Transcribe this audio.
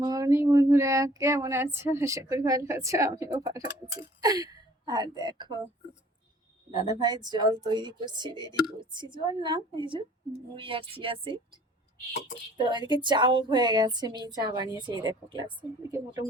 Morning বন্ধুরা, কেমন আছো? আশা করি ভালো আছো, আমিও ভালো আছি। আর দেখো দাদা ভাই জল তৈরি করছি, রেডি করছি। জল না, এই যে মুড়ি আর চিয়া সিড। তো এদিকে চাও হয়ে গেছে, মেয়ে চা বানিয়েছে। এই দেখো ক্লাসে এদিকে মোটামুটি।